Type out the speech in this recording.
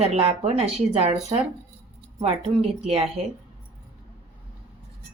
मिक्सरला आपण अशी जाडसर वाटून घेतली आहे.